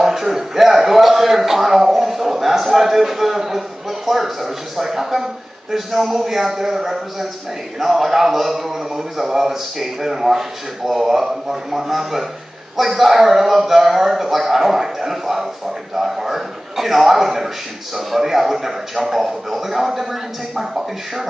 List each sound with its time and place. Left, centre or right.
0.0 s a man's voice: centre